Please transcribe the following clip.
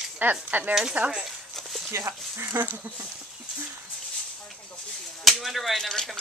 At Marin's house? Yeah. You wonder why I never come.